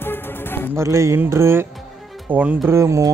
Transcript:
நண்பர்களே, இன்று 1/3.